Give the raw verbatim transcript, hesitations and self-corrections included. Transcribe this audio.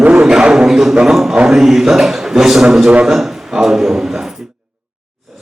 ಮೂರು ಯಾರು ಹೊಂದಿರ್ತಾನೋ ಅವನೇ ಈತ ದೇಶದ ನಿಜವಾದ ಆರೋಗ್ಯವಂತ.